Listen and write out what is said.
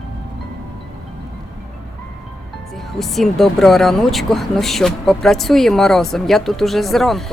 Усім доброго раночку. Ну що, попрацюємо разом. Я тут уже зранку.